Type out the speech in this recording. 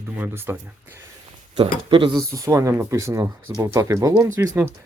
Думаю, достатньо. Так, перед застосуванням написано збовтати балон, звісно.